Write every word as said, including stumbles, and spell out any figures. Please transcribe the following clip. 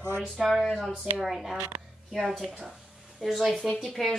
Party Starter is on sale right now here on TikTok. There's like fifty pairs.